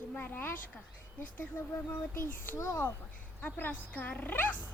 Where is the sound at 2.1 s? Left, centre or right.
Left.